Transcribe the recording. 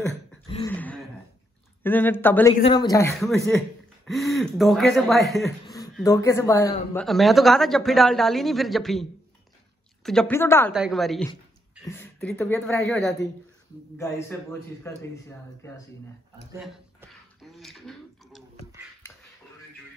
इन्होंने तबले किसने बजाया मुझे? धोखे से बाहर, धोखे से बाहर। मैं तो कहा था जफ्फी डाल, डाली नहीं फिर जफ्फी। तो जफ्फी तो डालता एक बारी, तेरी तबीयत फ्रेश हो जाती। गाइस से पूछ इसका सही से क्या सीन है, आते हैं।